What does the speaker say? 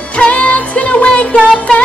Cat's gonna wake up.